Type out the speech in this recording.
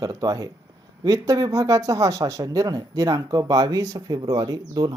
करतो आहे. वित्त विभागाचा हा शासन निर्णय दिनांक 22 फेब्रुवारी दोन.